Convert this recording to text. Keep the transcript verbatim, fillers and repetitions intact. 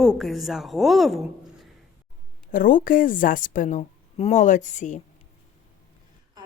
Руки за голову. Руки за спину. Молодці.